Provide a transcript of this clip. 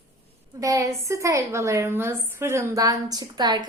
Ve süt helvalarımız fırından çıktı.